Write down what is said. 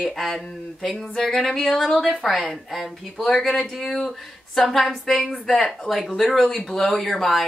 And things are gonna be a little different, and people are gonna do sometimes things that like literally blow your mind.